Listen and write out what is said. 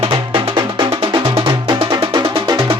(no speech)